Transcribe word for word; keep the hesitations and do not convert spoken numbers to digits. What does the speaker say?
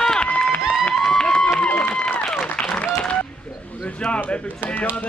Good job, Epic Team.